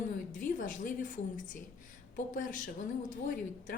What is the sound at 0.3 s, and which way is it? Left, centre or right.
A woman's voice, left.